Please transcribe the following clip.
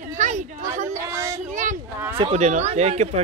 Hei, og han er slem. Se på det nå. Det er ikke.